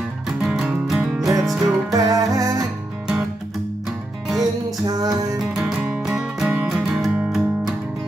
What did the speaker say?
Let's go back in time.